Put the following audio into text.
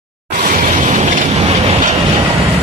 (no speech)